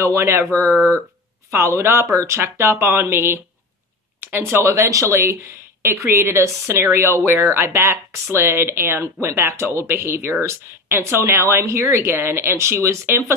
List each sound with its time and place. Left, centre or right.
0.0 s speech: right